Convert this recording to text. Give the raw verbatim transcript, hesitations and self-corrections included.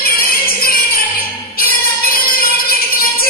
నేర్చుకునేదాన్ని. ఇలా నా పిల్లలు రోడ్డు మీదకి వచ్చి.